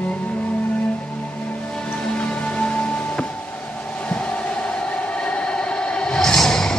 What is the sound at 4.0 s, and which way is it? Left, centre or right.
Train, left.